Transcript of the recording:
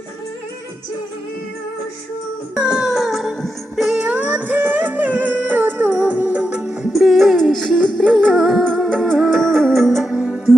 প্রিয় থেকেও তুমি বেশি প্রিয়।